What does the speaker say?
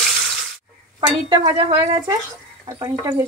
পনিরটা ভাজা হয়ে গেছে, আর পনিরটা ভেজে।